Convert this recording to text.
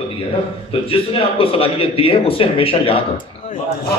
दी है ना, तो जिसने आपको सलाहियत दी है उसे हमेशा याद रखना।